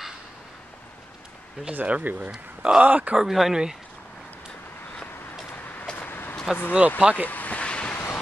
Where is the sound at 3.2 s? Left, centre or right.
Centre.